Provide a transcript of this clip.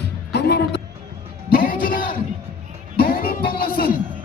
Onları Doğucular, doğunun parlasın.